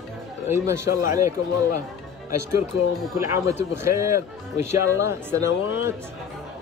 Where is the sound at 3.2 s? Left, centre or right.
Centre.